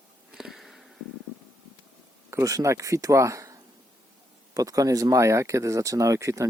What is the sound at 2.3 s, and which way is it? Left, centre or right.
Speech, right.